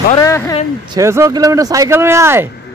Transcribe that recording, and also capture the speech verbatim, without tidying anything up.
अरे छह सौ किलोमीटर साइकिल में आए।